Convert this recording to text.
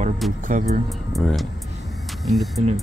Waterproof cover. Right. Independent.